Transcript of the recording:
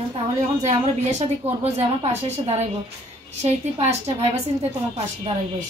তাহলে এখন যে আমরা বিয়ে শাদী করবো, যে আমার পাশে এসে দাঁড়াইবো, সেইটি পাশটা ভাইবা চিনতে তোমার পাশে দাঁড়াইবো।